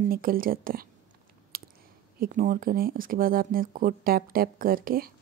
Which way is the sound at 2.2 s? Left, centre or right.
Right.